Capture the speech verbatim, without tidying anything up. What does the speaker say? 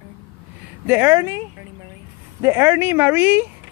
De Ernie. Ernie Marie. De Ernie Marie.